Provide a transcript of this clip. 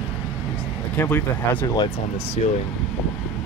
I can't believe the hazard lights on the ceiling.